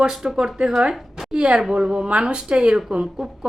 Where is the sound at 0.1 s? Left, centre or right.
Centre.